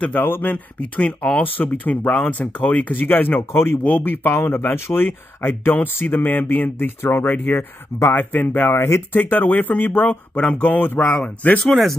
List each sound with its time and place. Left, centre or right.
0.0 s speech: left
0.9 s speech: left